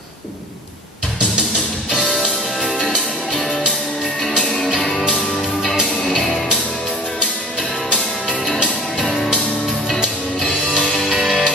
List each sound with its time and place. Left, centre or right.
2.6 s music: centre
6.0 s music: centre
8.9 s music: centre
10.4 s music: centre